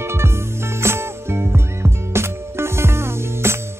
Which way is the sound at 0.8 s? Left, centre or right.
Right.